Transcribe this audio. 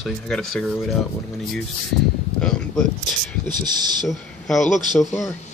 I gotta figure it out what I'm gonna use. But this is how it looks so far.